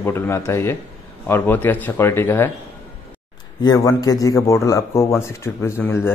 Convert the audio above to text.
बोतल में आता है ये, और बहुत ही अच्छा क्वालिटी का है। ये 1 kg का बोतल आपको 160 रुपीज़ में मिल जाएगा।